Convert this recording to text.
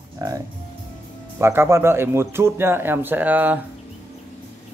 Đấy. Và các bác đợi một chút nhá, em sẽ.